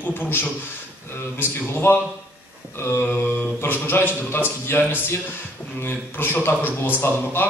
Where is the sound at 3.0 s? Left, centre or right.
Left.